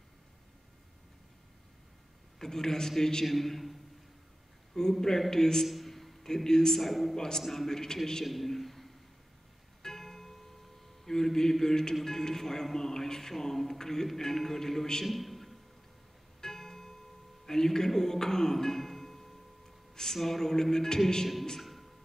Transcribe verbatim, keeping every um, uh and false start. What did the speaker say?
The Buddha's teaching, who practice the insight vipassana meditation, you will be able to purify your mind from greed, anger, delusion, and you can overcome sorrow, lamentations.